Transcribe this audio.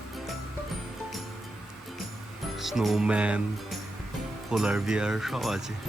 Snowman, পোলার বিয়ার সব আছে।